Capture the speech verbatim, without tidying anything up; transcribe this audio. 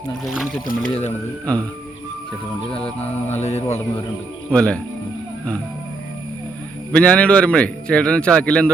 ചിറ്റമ്പള്ളി ചെയ്താണത്. ആ. ചിറ്റമ്പള്ളി നല്ല നല്ല രീതിയിൽ വളർന്നു വരുന്നുണ്ട്. പോലെ. ആ, ഇപ്പം ഞാനിങ്ങോട്ട് വരുമ്പോഴേ ചേട്ടൻ ചാക്കിൽ എന്തോ.